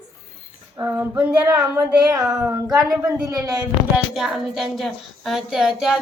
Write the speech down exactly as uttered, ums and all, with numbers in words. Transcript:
अं, बंजारामध्ये अं, गाणे पण दिलेले आहे बंजारा त्या आम्ही त्यांच्या अं, त्या त्या.